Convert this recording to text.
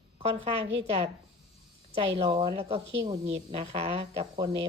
ค่อนข้างที่จะ ใจร้อนแล้วก็ขี้หงุดหงิดนะคะ กับคนใน